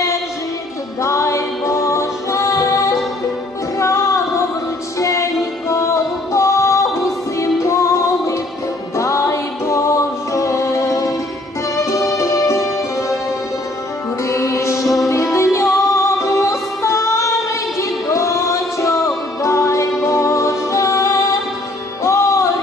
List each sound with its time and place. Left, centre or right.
1.0 s music: left
8.9 s music: left
14.2 s music: left
14.8 s music: centre
15.3 s music: left